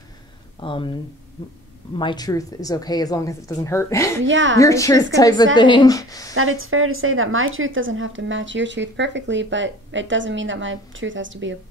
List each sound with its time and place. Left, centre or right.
0.6 s a woman's voice: centre
4.2 s a woman's voice: right
4.6 s a woman's voice: centre
6.3 s a woman's voice: right